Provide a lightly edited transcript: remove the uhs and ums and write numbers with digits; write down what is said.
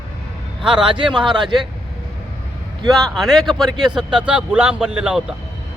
हा राजे महाराजे किंवा अनेक परकीय सत्ताचा गुलाम बनलेला होता.